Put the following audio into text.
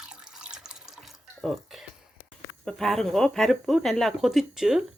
Okay, இப்போ பாருங்க, பருப்பு நல்லா கொதிச்சு.